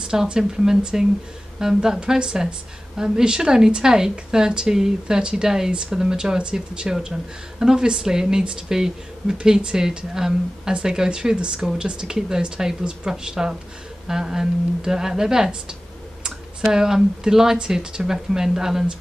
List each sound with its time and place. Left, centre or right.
0.1 s speech: centre
16.7 s speech: centre